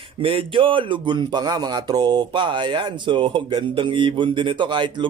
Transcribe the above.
Medyo lugon pa nga mga tropa. Ayan, so gandang ibon din ito kahit lugon.